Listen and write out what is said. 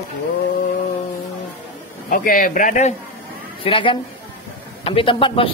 Oke, brother, silakan ambil tempat, bos.